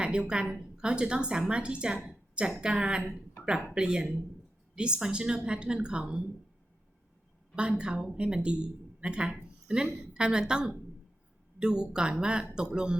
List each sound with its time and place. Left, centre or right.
0.0 s a woman's voice: centre
2.0 s a sound: centre
2.6 s a woman's voice: centre
7.5 s a woman's voice: right